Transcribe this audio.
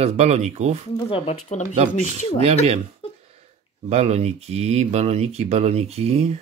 Z baloników. No zobacz, to nam się zmieściła. Ja wiem. Baloniki, baloniki, baloniki.